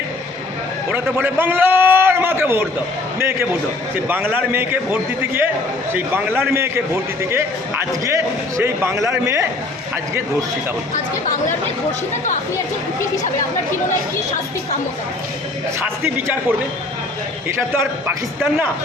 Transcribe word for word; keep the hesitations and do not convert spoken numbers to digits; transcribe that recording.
ওরা তো বলে বাংলার মাকে ভোট দাও, মেয়েকে ভোট দাও। সেই বাংলার মেয়েকে ভোট দিতে গিয়ে সেই বাংলার মেয়েকে ভোট দিতে গিয়ে আজকে সেই বাংলার মেয়ে আজকে ধর্ষিতা হচ্ছে। আজকে বাংলার মেয়ে ধর্ষিতা, তো আপনি একজন উকিল হিসাবে আপনার কি মনে হয় কি শাস্তি কাম্য তার? শাস্তি বিচার করবে, এটা তো আর পাকিস্তান না।